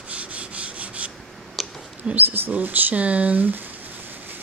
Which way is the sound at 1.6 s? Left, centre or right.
Centre.